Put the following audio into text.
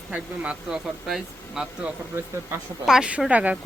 থাকবে মাত্র offer price 500 টাকা। 500 টাকা।